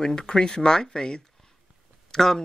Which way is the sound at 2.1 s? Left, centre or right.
Centre.